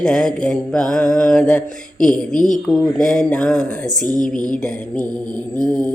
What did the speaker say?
வாத எரிகுண நாசிவிடமேனி.